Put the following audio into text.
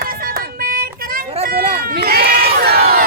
आंबेडकरांचा.